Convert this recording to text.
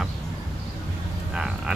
อัน